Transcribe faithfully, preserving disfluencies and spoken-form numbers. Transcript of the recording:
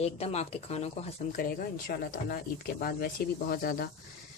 एकदम आपके खानों को हज़म करेगा इंशाअल्लाह ताला। ईद के बाद वैसे भी बहुत ज़्यादा।